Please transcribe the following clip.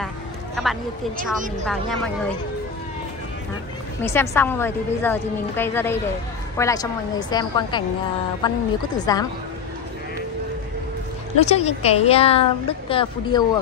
Các bạn ưu tiên cho mình vào nha mọi người. Đó. Mình xem xong rồi thì bây giờ thì mình quay ra đây để quay lại cho mọi người xem quang cảnh Văn Miếu Quốc Tử Giám. Lúc trước những cái bức phù điêu.